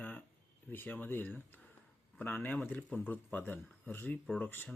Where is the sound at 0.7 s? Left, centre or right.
Left.